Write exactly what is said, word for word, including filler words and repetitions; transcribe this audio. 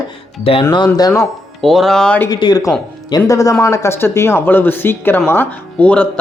தினம் தினம் போராடிக்கிட்டு இருக்கோம். எந்த விதமான கஷ்டத்தையும் அவ்வளவு சீக்கிரமாக பூர.